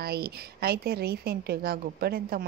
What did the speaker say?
అయితే రీసెంట్గా గుప్పెడంత.